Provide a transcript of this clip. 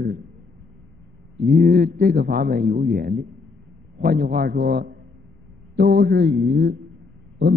与这个法门有缘的。换句话说，都是与阿